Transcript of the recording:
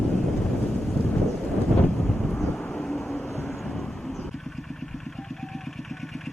(no speech)